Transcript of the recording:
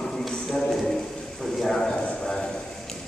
Please step in for the Arabesque Rag.